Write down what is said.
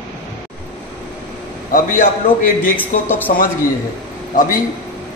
अभी आप लोग ये डेस्क को तब समझ गए हैं। अभी।